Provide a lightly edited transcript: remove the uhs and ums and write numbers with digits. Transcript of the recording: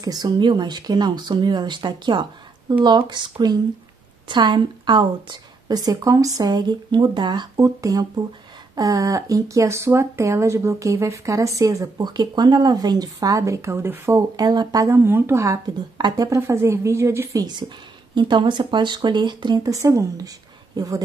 Que sumiu, mas que não sumiu, ela está aqui, ó. Lock Screen Time Out. Você consegue mudar o tempo em que a sua tela de bloqueio vai ficar acesa, porque quando ela vem de fábrica, o default, ela apaga muito rápido, até para fazer vídeo é difícil. Então, você pode escolher 30 segundos. Eu vou